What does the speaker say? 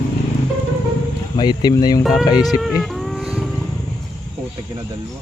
Maitim na yung kakaisip eh. Puta kinadalwa.